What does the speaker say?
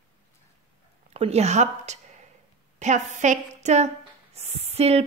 Und ihr habt perfekte Silber.